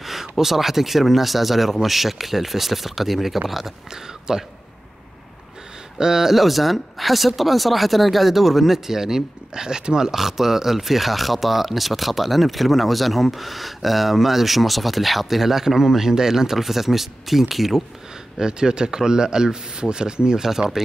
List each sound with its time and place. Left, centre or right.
0.0 s speech: centre
5.9 s speech: centre
18.4 s speech: centre